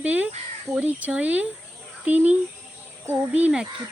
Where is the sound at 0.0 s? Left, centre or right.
Right.